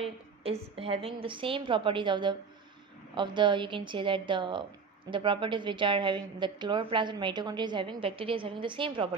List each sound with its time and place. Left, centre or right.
0.0 s a woman's voice: right